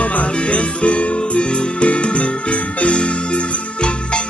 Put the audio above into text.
Jesús.